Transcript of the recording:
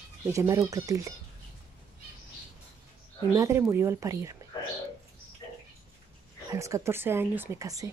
Me llamaron Clotilde. Mi madre murió al parirme. A los 14 años me casé.